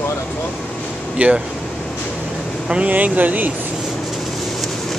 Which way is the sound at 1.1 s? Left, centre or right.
Right.